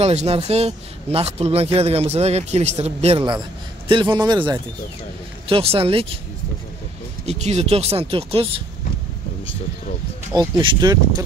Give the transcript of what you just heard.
Narxi naqd pul bilan keladigan bo'lsa agar kelishtirib beriladi. Telefon nomeringizni ayting. 90lik 299 64 46. 64.